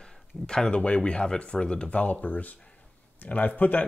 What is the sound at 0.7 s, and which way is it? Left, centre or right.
Speech, left.